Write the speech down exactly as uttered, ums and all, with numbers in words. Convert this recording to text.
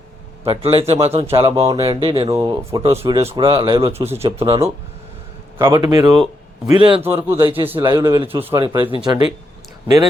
పెట్టలైతే మాత్రం చాలా బాగున్నాయండి. నేను ఫొటోస్, వీడియోస్ కూడా లైవ్లో చూసి చెప్తున్నాను. కాబట్టి మీరు వీలైనంత వరకు దయచేసి లైవ్లో వెళ్ళి చూసుకోవడానికి ప్రయత్నించండి. నేనైతే.